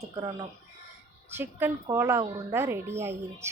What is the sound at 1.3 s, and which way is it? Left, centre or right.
Speech, centre.